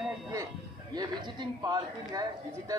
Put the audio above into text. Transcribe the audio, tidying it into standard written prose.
ये visiting parking है, visitor.